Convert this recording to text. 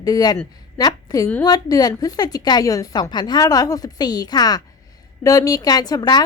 เดือน นับถึงงวดเดือนพฤศจิกายน 2564 ค่ะ โดยมีการชำระ